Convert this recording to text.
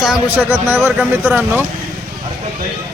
सांगू शकत नाही बरं का मित्रांनो.